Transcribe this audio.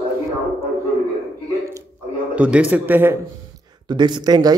तो देख सकते हैं गाइस।